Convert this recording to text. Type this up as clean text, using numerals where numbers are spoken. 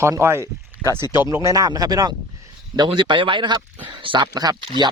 ท่อนอ้อยกะสิจมลงในน้ำนะครับพี่น้อง เดี๋ยวผมสิไปไว้นะครับ สับนะครับเหยียบ